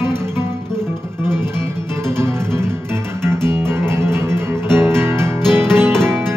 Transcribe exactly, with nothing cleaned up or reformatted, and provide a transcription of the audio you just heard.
(no speech)